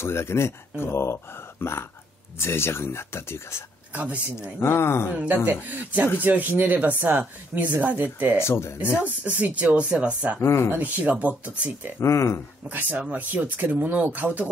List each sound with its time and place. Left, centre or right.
0.0 s speech: left
3.9 s speech: centre
4.4 s speech: left
5.1 s speech: centre
8.4 s speech: left
9.0 s speech: right
10.4 s speech: left
10.8 s speech: right
12.0 s speech: left
13.1 s speech: right